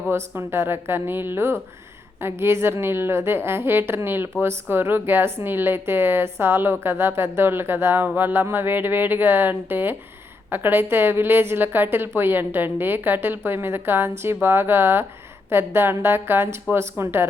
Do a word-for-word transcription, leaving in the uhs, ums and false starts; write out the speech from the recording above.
పోసుకుంటారక్క నీళ్ళు, గీజర్ నీళ్ళు, అదే హీటర్ నీళ్ళు పోసుకోరు. గ్యాస్ నీళ్ళు అయితే సాలవు కదా, పెద్దోళ్ళు కదా. వాళ్ళమ్మ వేడి వేడిగా అంటే అక్కడైతే విలేజ్లో కట్టెల పొయ్యి అంటండి. కట్టెల పొయ్యి మీద కాంచి బాగా పెద్ద అండా కాంచి పోసుకుంటారు.